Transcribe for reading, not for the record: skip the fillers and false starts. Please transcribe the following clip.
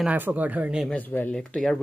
And I forgot her name as well. एक तो यार।